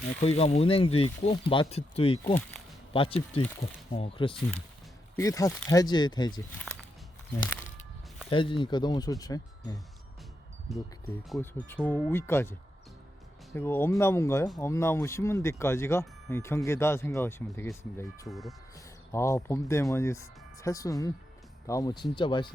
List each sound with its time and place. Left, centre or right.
0.2 s speech: left
8.3 s speech: left
11.3 s speech: centre
18.3 s speech: centre
19.1 s speech: centre